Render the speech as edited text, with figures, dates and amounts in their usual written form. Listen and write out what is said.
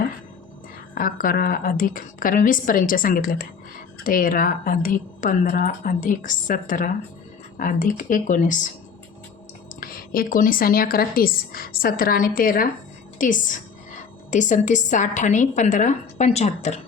11 अधिक, कारण 20पर्यंतच्या सांगितल्यात. 13 अधिक 15 अधिक 17 अधिक 19. 19 आणि 11 30, 17 आणि 13 30, 30 आणि 30 60 आणि 15 75.